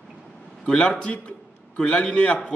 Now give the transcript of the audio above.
Que l'alinéa.